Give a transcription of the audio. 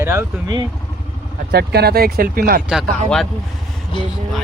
राव तुम्ही चटकन आता एक सेल्फी मारच्या गावात.